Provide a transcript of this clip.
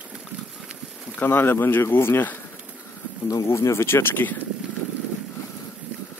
Na kanale będą głównie wycieczki.